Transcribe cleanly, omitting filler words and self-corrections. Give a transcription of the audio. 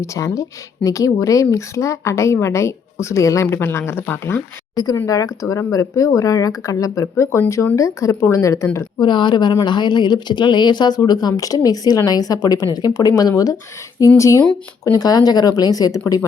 Channel. இன்றைக்கி ஒரே மிக்ஸில் அடை, வடை, உசிலி எல்லாம் எப்படி பண்ணலாங்கிறத பார்க்கலாம். இதுக்கு 2 அழகு துவரம் பருப்பு, ஒரு அழகு கடலைப்பருப்பு, கொஞ்சோண்டு கருப்பு உளுந்து எடுத்துட்டுருக்கு. ஒரு 6 வரமிளகாய் எல்லாம் எலுமிச்சத்தில் லேசாக சூடு காமிச்சிட்டு மிக்சியில் நைஸாக பொடி பண்ணியிருக்கேன். பொடி பண்ணும்போது இஞ்சியும் கொஞ்சம் காஞ்ச கருவேப்பிலையும் சேர்த்து பொடி.